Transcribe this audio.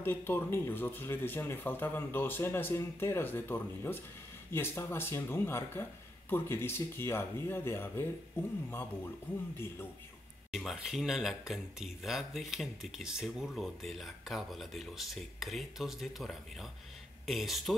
De tornillos, otros le decían le faltaban docenas enteras de tornillos, y estaba haciendo un arca porque dice que había de haber un mabul, un diluvio. Imagina la cantidad de gente que se burló de la cábala, de los secretos de Torah. Mira, esto.